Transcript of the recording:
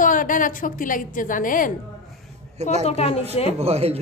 ডানাত শক্তি লাগিচ্ছে জানেন, কতটা নিচে।